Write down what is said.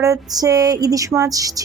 হচ্ছে ইলিশ মাছ।